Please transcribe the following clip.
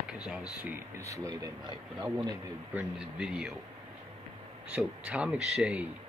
Because obviously it's late at night, but I wanted to bring this video. So Tom McShea